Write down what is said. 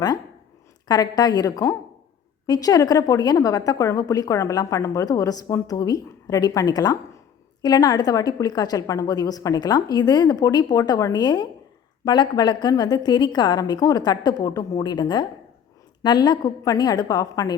கரெக்டாக இருக்கும். மிச்சம் இருக்கிற பொடியை நம்ம வத்த குழம்பு புளிக்குழம்புலாம் பண்ணும்பொழுது ஒரு ஸ்பூன் தூவி ரெடி பண்ணிக்கலாம். இல்லைன்னா அடுத்த வாட்டி புளிக்காய்ச்சல் பண்ணும்போது யூஸ் பண்ணிக்கலாம். இது இந்த பொடி போட்ட உடனே பளக் பளக்குன்னு வந்து தெறிக்க ஆரம்பிக்கும். ஒரு தட்டு போட்டு மூடிடுங்க. நல்லா குக் பண்ணி அடுப்பு ஆஃப் பண்ணி.